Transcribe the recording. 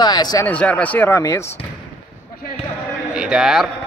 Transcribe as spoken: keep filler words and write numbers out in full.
Həsənin zərbəsi Ramiz. Heydər.